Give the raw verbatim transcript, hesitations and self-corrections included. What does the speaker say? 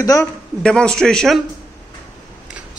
The demonstration.